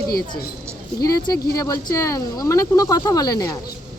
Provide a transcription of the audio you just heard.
দিয়েছে, ঘিরেছে, ঘিরে বলছে, মানে কোনো কথা বলে না আর।